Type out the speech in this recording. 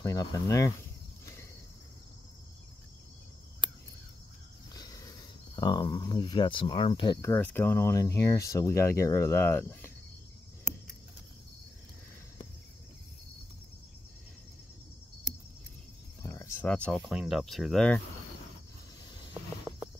Clean up in there. We've got some armpit girth going on in here, so we got to get rid of that. Alright, so that's all cleaned up through there.